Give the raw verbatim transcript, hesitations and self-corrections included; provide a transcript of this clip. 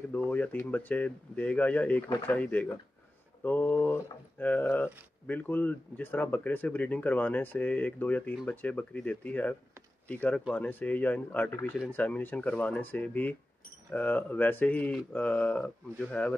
दो या तीन बच्चे देगा या एक बच्चा ही देगा। तो आ, बिल्कुल जिस तरह बकरे से ब्रीडिंग करवाने से एक दो या तीन बच्चे बकरी देती है, टीका रखवाने से या आर्टिफिशियल इंसेमिनेशन करवाने से भी आ, वैसे ही आ, जो है।